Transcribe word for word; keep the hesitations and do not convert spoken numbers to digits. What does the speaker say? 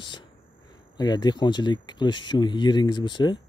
Agar dehqonchilik qilish uchun yeringiz bo'lsa.